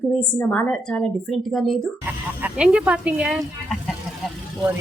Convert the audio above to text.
వేసిన మాల చాలా డిఫరెంట్ గా లేదు. எங்க பாத்தீங்க?